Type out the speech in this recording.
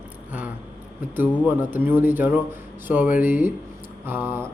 မတူဘူးပေါ့နော်တမျိုးလေးကျွန်တော်တို့ strawberry။